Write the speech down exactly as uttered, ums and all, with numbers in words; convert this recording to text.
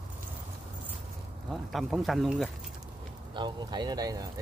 Đó, Tâm phóng sanh luôn rồi. Đâu con thấy nó đây nè.